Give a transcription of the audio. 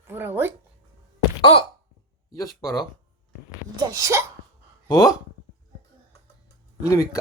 뭐라고? 아! 이 자식 봐라. 이 자식? 어? 이놈이.